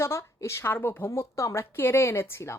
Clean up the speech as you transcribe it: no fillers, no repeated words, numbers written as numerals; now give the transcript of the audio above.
এই সার্বভৌমত্ব আমরা কেড়ে এনেছিলাম।